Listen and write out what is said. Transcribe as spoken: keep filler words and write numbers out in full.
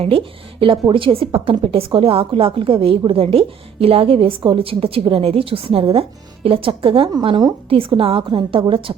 అండి. ఇలా పొడి చేసి పక్కన పెట్టేసుకోవాలి. ఆకులు ఆకులుగా వేయకూడదండి, ఇలాగే వేసుకోవాలి. చింత చిగురు అనేది చూస్తున్నారు కదా, ఇలా చక్కగా మనము తీసుకున్న ఆకునంతా కూడా.